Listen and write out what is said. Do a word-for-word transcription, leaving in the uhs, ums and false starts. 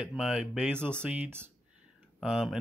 My basil seeds, um, and